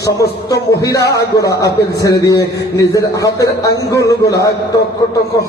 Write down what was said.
সমস্ত মহিলা গোলা আপেল ছেড়ে দিয়ে নিজের হাতের আঙ্গুল গোলা টক টক।